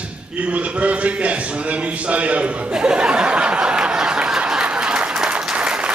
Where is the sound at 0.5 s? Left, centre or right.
Right.